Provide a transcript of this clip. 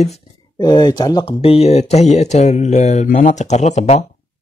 يتعلق بتهيئة المناطق الرطبة.